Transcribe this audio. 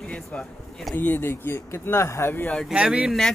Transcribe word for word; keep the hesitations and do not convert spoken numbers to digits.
इस बार ये देखिए, ये देखिए कितना हैवी आर्टिकल है। Heavy neck.